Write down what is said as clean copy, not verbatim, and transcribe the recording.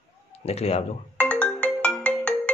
देख लीजिए आप लोग।